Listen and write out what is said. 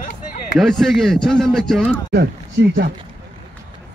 13개 1300점. 시작.